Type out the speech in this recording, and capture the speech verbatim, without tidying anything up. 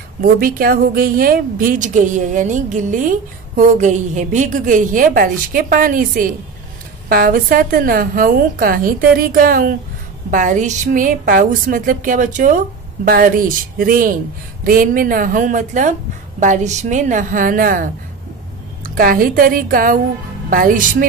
वो भी क्या हो गई है? भीज गई है, यानी गिल्ली हो गई है, भीग गई है बारिश के पानी से। पावसात न्हाऊ काहीतरी गाऊ। बारिश में, पाऊस मतलब क्या बच्चों? बारिश, रेन। रेन में नहाऊ मतलब बारिश में नहाना। काहीतरी गाऊ, बारिश में।